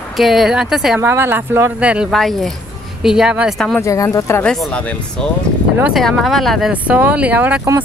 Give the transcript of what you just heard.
Que antes se llamaba la Flor del Valle y ya estamos llegando otra vez. La del Sol. Y luego se llamaba la del Sol y ahora ¿cómo